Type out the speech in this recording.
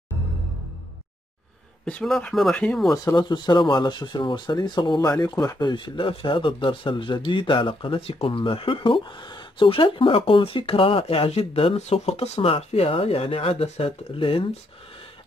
بسم الله الرحمن الرحيم، والصلاة والسلام على أشرف المرسلين، صلى الله عليكم أحبابي في الله. في هذا الدرس الجديد على قناتكم حوحو سأشارك معكم فكرة رائعة جدا سوف تصنع فيها يعني عدسة lens.